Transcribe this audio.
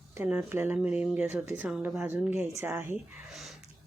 त्यांना आपल्याला मिडियम गॅसवरती चांगलं भाजून घ्यायचं आहे.